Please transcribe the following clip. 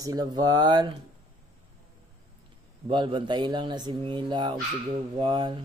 Sila Val. Val, bantay lang na si Mila o si Val.